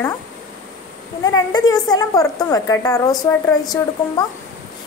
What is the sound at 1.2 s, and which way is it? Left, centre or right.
A woman's voice, centre.